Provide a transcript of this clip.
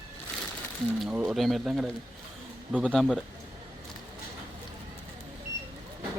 ஒரே மாதிரி தான் கிடக்கு. உடுப்பு தான் பாரு.